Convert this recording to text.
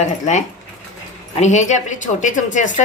घातला आहे. आणि हे जे आपले छोटे चमचे असतात.